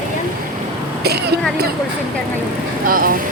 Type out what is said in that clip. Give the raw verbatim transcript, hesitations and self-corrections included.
Ayan. Yung hari ng call center ngayon. Oo.